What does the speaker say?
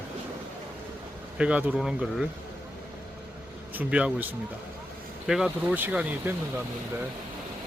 배가 들어오는 것을 준비하고 있습니다. 배가 들어올 시간이 됐는가 했는데.